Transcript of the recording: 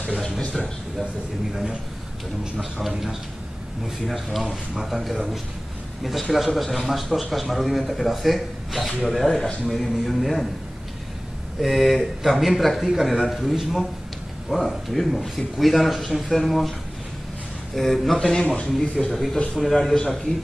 Que las nuestras, que ya hace 100.000 años tenemos unas jabalinas muy finas que, vamos, matan que da gusto. Mientras que las otras eran más toscas, más rudimentarias, pero hace la friolera de casi medio millón de años. También practican el altruismo, bueno, altruismo, es decir, cuidan a sus enfermos. No tenemos indicios de ritos funerarios aquí.